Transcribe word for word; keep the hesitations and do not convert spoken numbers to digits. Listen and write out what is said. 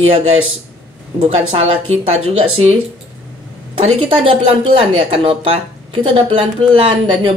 Iya guys, bukan salah kita juga sih. Tadi kita udah pelan-pelan ya kan Opa. Kita udah pelan-pelan dan.